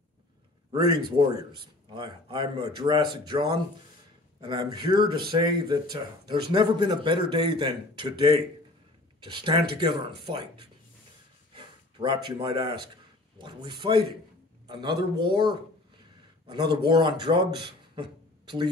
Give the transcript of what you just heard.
Greetings, warriors. I'm Jurassic John, and I'm here to say that there's never been a better day than today to stand together and fight. Perhaps you might ask, what are we fighting? Another war? Another war on drugs? Please.